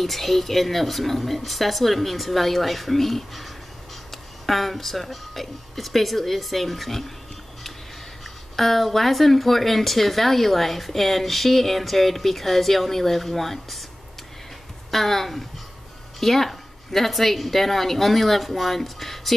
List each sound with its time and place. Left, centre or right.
0.0 s speech: centre
8.5 s speech: centre
14.9 s speech: centre